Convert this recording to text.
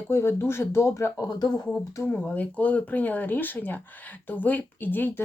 Якої ви дуже добре, довго обдумували. І коли ви прийняли рішення, то ви ідіть до.